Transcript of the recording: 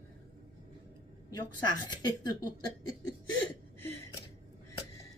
ยกสากให้ดู